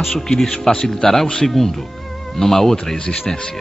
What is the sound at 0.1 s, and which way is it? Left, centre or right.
A man's voice, centre.